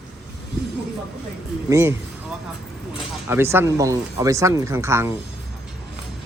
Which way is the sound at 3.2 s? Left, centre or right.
Centre.